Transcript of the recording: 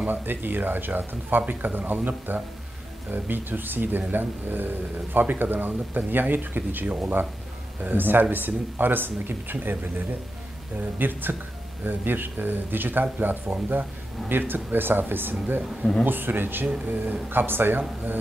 Ama e-ihracatın fabrikadan alınıp da B2C denilen fabrikadan alınıp da nihai tüketiciye olan servisinin arasındaki bütün evreleri bir tık, bir dijital platformda bir tık mesafesinde bu süreci kapsayan.